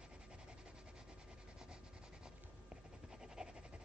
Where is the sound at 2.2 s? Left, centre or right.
Centre.